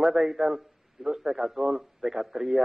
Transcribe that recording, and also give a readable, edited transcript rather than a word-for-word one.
Ήταν γύρω στα 113.